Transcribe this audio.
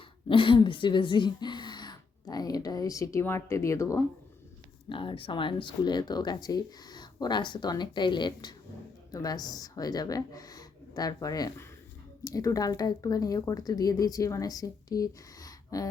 বেশি বেশি, তাই এটা সিটি মারতে দিয়ে দেবো। আর সামায়ন স্কুলে তো গেছেই, ওরা আসতে তো অনেকটাই লেট, তো ব্যাস হয়ে যাবে। তারপরে একটু ডালটা একটুখানি ইয়ে করতে দিয়ে দিয়েছি, মানে সিটি।